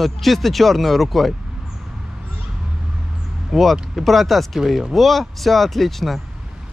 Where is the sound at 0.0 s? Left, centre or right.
Centre.